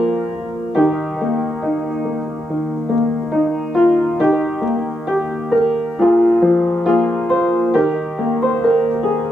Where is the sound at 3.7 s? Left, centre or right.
Centre.